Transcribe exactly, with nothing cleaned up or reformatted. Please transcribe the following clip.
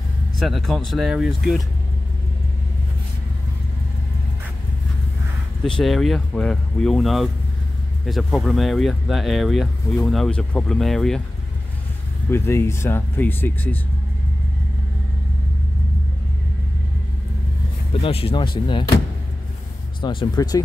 Centre console area is good. This area, where we all know is a problem area, that area we all know is a problem area with these uh, P sixes. But no, she's nice in there. It's nice and pretty.